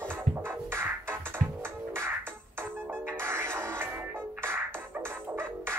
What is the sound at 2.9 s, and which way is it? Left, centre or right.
Music, right.